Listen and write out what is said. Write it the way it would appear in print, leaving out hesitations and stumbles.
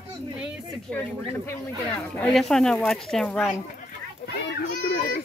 Hey, security, we're gonna pay when we get out. I just want to watch them run.